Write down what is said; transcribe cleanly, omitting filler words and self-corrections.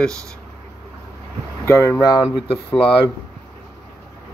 Just going round with the flow.